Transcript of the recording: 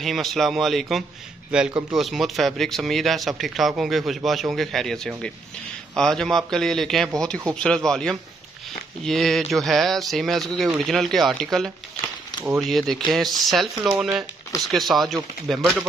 अस्सलाम वालेकुम, welcome to Azmat fabrics. उम्मीद है सब ठीक ठाक होंगे, खुशबाश होंगे, खैरियत से होंगे। आज हम आपके लिए लेके आए हैं बहुत ही खूबसूरत वॉल्यूम। ये जो है सेम एज के ओरिजिनल के आर्टिकल है और ये देखें सेल्फ लोन है, उसके साथ जो बेम्बर।